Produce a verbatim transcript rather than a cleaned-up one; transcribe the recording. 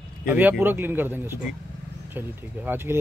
अभी आप पूरा क्लीन कर देंगे इसको। जी। चलिए ठीक है, आज के लिए।